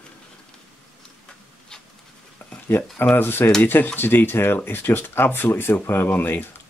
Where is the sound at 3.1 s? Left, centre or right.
Left.